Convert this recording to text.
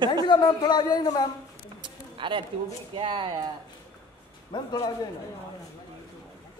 नहीं मिला मैम, थोड़ा आगे आइए ना मैम। अरे तू भी क्या है यार। मैम थोड़ा आगे आइए ना।